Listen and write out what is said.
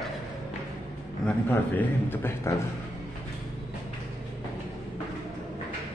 Não dá nem pra ver, é muito apertado.